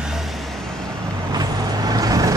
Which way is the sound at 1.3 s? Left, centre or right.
Right.